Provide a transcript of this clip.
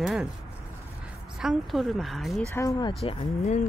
상토를 많이 사용하지 않는.